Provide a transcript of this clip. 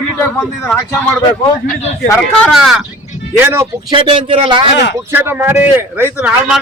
ಬಂದು ಇದನ್ನ ಆಕ್ಷನ್ ಮಾಡಬೇಕು. ಸರ್ಕಾರ ಏನು ಪುಕ್ಷಟೆ ಅಂತಿರಲ್ಲ, ನೀವು ಪುಕ್ಷಟೆ ಮಾಡಿ ರೈತರು ಹಾಳು.